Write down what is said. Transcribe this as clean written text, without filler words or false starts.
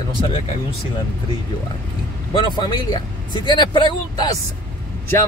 No sabía que había un cilantrillo aquí. Bueno, familia, si tienes preguntas, llama.